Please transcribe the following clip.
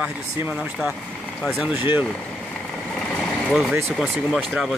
Parte de cima não está fazendo gelo. Vou ver se eu consigo mostrar a